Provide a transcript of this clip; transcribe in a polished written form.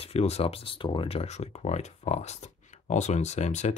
It fills up the storage actually quite fast. Also in the same setting.